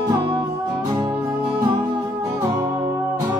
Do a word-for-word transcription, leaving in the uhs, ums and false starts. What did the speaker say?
(no speech)